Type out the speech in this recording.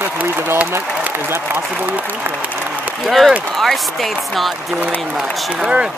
Redevelopment, is that possible, you think? You know, our state's not doing much, you know.